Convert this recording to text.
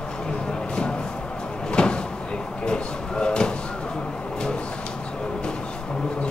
19, 20, 21, 22, 23, 24।